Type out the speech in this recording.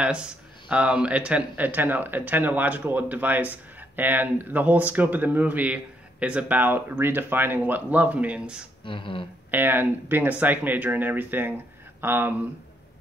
A technological device, and the whole scope of the movie is about redefining what love means. Mm-hmm. And being a psych major and everything,